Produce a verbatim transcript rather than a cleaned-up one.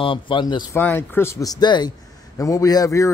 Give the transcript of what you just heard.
On this fine Christmas day. And what we have here